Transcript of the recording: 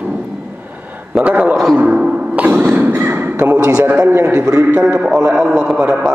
Maka kalau dulu kemukjizatan yang diberikan oleh Allah kepada para